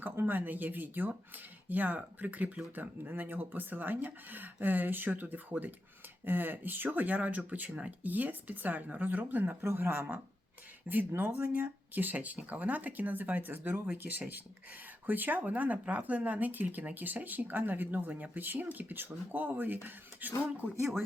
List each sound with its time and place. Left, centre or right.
0.0 s speech: right
10.9 s speech: right
20.7 s speech: right